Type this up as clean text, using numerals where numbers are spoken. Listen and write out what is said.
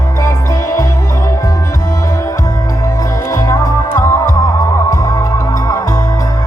แต่สิ่งดี ที่น้อง